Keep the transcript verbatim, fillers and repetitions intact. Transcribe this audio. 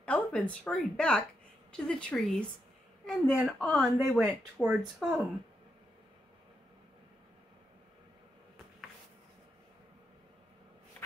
Elephants hurried back to the trees, and then on they went towards home.